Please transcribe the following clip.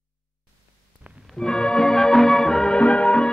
(no speech)